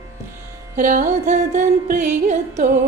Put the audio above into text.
രാധതൻ പ്രിയത്തോ.